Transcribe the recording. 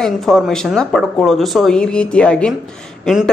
ಇನ್ಫಾರ್ಮೇಷನ್ನ ಪಡ್ಕೊಳ್ಳೋದು. So ಈ ರೀತಿಯಾಗಿ.